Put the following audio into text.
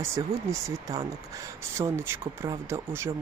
А сьогодні світанок. Сонечко, правда, уже.